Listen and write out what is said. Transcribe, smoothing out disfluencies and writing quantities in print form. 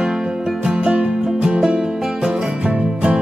(no speech)